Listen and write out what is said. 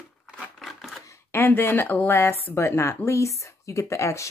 And then last but not least, you get the actual